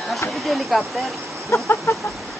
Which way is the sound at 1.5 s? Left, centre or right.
Left.